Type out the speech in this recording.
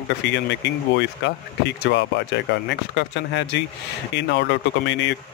Decision making, वो इसका ठीक जवाब आ जाएगा। नेक्स्ट क्वेश्चन है जी, in order to communicate।